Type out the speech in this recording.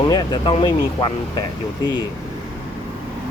รงนี้จะต้องไม่มีควันแปะอยู่ที่